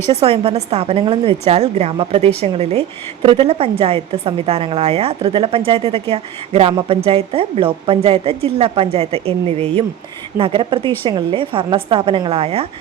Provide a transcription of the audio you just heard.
സ്വയംഭരണ സ്ഥാപനങ്ങളെന്ന് വെച്ചാൽ ഗ്രാമപ്രദേശങ്ങളിലെ ത്രിതല പഞ്ചായത്ത് സംവിധാനങ്ങളായ ത്രിതല പഞ്ചായത്ത് ഏതൊക്കെയാണ്? ഗ്രാമപഞ്ചായത്ത്, ബ്ലോക്ക് പഞ്ചായത്ത്, ജില്ലാ പഞ്ചായത്ത് എന്നിവയും നഗരപ്രദേശങ്ങളിലെ ഭരണസ്ഥാപനങ്ങളായ